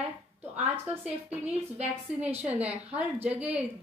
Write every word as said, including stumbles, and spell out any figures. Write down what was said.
तो आजकल safety needs vaccination है हर जगह।